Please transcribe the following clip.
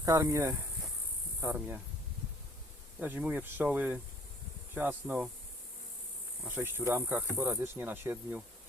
Karmię. Ja zimuję pszczoły ciasno, na 6 ramkach, sporadycznie na 7.